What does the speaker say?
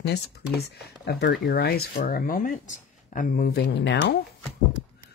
Please avert your eyes for a moment. I'm moving now.